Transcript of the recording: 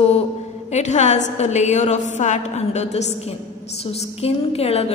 So it has a layer of fat under the skin. So skin.